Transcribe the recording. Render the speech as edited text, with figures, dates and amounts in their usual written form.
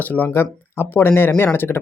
சொல்லுவாங்க. அப்போ உடனே ரம்யா நினச்சிக்கிட்டு.